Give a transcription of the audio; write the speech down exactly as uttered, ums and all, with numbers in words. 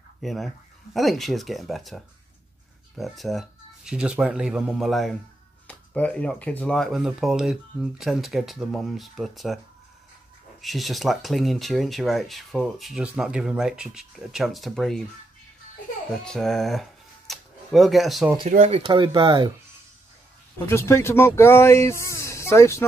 You know, I think she is getting better. But uh, she just won't leave her mum alone. But you know what kids are like when they're poorly, they tend to go to the mums. But uh, she's just like clinging to you, isn't she, Rach? For she's just not giving Rach a, ch- a chance to breathe. But uh, we'll get her sorted, won't we, Chloe Bow? I've just picked them up, guys. Safe's not.